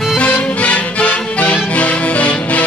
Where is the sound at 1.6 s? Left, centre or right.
Left.